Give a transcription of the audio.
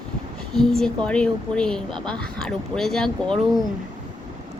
এই যে করে ওপরে, বাবা, আর ওপরে যা গরম।